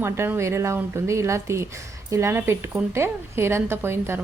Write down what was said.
Mutton వేరేలా ఉంటుంది. ఇలానే పెట్టుకుంటే హెయిర్ అంతా పోయిన తర్వాత.